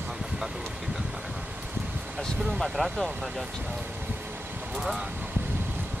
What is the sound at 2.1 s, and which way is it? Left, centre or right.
Speech, centre.